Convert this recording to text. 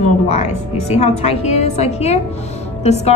Mobilize. You see how tight he is, like here? The scar.